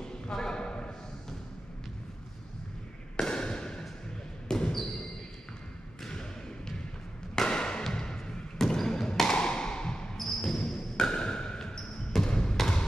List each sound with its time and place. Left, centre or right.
0.0 s a sound: centre
3.2 s fireworks: centre
4.5 s basketball bounce: left
7.3 s a sound: centre
7.8 s music: centre
8.6 s basketball bounce: centre
10.1 s basketball bounce: centre
12.3 s basketball bounce: centre